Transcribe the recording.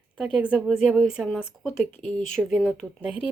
Так як з'явився в нас котик, і щоб він отут не гріб.